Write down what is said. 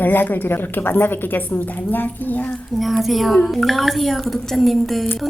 연락을 드려 이렇게 만나 뵙게 되었습니다. 안녕하세요. 안녕하세요. 안녕하세요, 구독자님들.